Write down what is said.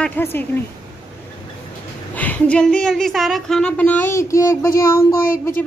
पराठा सेकने। जल्दी जल्दी सारा खाना बनाई कि 1 बजे आऊँगा, 1 बजे।